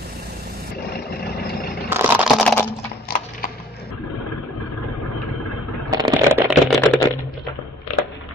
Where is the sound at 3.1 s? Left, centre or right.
Left.